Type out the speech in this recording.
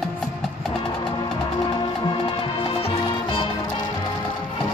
(no speech)